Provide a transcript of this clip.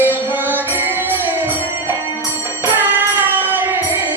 Hare.